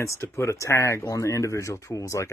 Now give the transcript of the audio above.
To put a tag on the individual tools like